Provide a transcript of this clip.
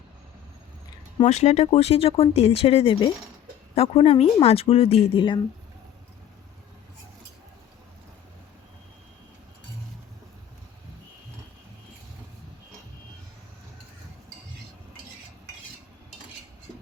মশলাটা কষে যখন তেল ছেড়ে দেবে তখন আমি মাছগুলো দিয়ে দিলাম।